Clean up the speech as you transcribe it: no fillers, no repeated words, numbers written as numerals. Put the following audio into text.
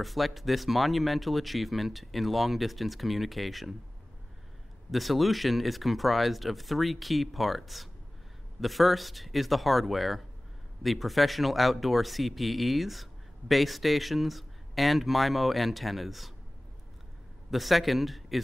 Reflect this monumental achievement in long-distance communication. The solution is comprised of three key parts. The first is the hardware, the professional outdoor CPEs, base stations, and MIMO antennas. The second is